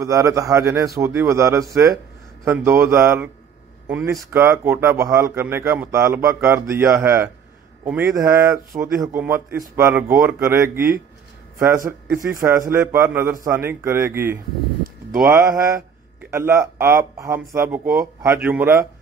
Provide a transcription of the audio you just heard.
वज़ारत हज ने सऊदी वज़ारत से सन 2019 का कोटा बहाल करने का मुतालबा कर दिया है। उम्मीद है सऊदी हुकूमत इस पर गौर करेगी, इसी फैसले पर नज़रसानी करेगी। दुआ है कि अल्लाह आप हम सब को हज उमरा।